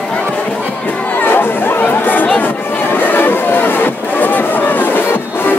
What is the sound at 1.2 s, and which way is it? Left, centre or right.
Chatter, left.